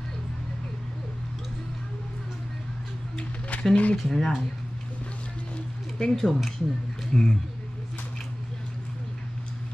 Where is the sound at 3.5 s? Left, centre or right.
Left.